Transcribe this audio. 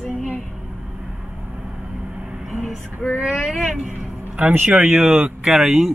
In here. And you screw it in. I'm sure you got